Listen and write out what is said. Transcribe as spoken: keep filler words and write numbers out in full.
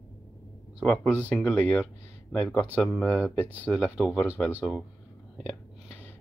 So apple's a single layer, and I've got some uh, bits left over as well, so yeah.